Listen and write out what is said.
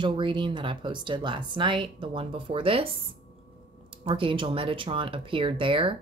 Reading that I posted last night, the one before this, Archangel Metatron appeared there.